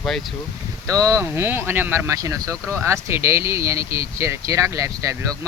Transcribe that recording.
ભાઈ છું. તો હું અને મારા માસીનો છોકરો આજથી ડેઈલી, યાની કે ચિરાગ લાઈફસ્ટાઈલ બ્લોગમાં.